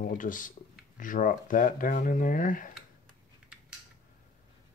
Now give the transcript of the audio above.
We'll just drop that down in there.